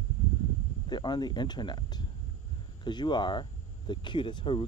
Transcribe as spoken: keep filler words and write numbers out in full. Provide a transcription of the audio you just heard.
They're on the internet. 'Cause you are the cutest Haruki.